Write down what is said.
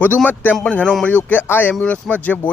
વધુમાં તેમ પણ જાણવા મળ્યું કે આ એમ્બ્યુલન્સમાં જે બોડી